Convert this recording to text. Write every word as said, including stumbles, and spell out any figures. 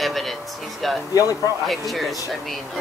Evidence. He's got The only problem, I hate that pictures. shit. I mean,